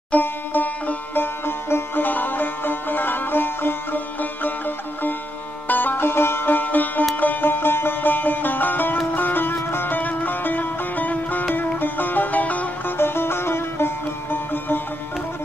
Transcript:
(no speech)